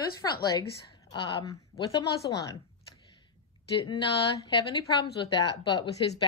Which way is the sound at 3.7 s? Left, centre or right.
Centre.